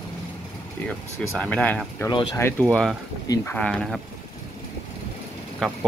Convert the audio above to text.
ที่กับสื่อสารไม่ได้นะครับ เดี๋ยวเราใช้ตัวอินพานะครับ กับ